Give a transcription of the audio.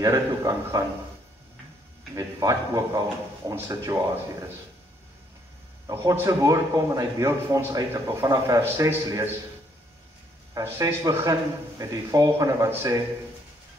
Here toe kan gaan met wat ook al ons situasie is. Nou God se woord kom en hy beeld vir ons uit. Ek wil vanaf vers 6 lees. Vers 6 begin met die volgende wat sê: